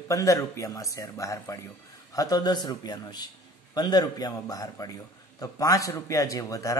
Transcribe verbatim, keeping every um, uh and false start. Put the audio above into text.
પંદર રૂપિયામાં શેર બહાર પાડ્યો હતો, દસ રૂપિયાનો છે, પંદર રૂપિયામાં બહાર પાડ્યો, તો પાંચ રૂપિયા જે વધારા.